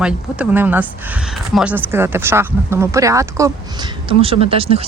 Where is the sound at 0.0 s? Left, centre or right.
Centre.